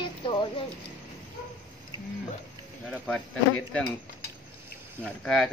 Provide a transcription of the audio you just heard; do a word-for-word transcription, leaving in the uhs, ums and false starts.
ตัวนึง สารพัดทั้งเห็ดทั้ง หยอดคา